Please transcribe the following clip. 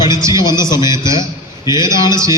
പഠിച്ചു വന്ന സമയത്ത് ഏതാണ് ശരി.